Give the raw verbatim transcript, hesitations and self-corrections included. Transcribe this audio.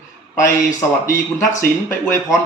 ไปสวัสดีคุณทักษิณไปอวยพร